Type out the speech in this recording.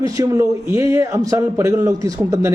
విషయంలో ఏ ఏ అంశాలను పరిగణలోకి తీసుకుంటుందని.